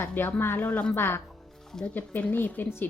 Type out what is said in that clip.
เดี๋ยวมาแล้วลำบาก เดี๋ยวจะเป็นหนี้เป็นสิน